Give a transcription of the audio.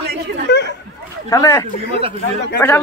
Sale.